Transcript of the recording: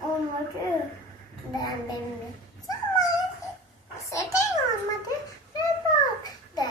On my tree. Then sitting on my tree.